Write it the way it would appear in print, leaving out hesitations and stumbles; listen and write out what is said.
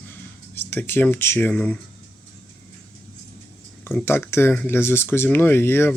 Ось таким чином. Контакти для зв'язку зі мною є.